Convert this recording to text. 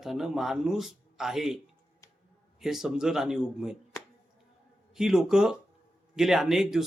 अर्थानं माणूस आहे हे समजत आणि उगमेल. ही लोक गेले अनेक दिवस.